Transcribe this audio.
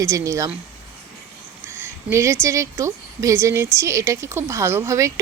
ভেজে নিলাম। নেড়ে চেড়ে একটু ভেজে নিচ্ছি। এটাকে খুব ভালোভাবে একটু।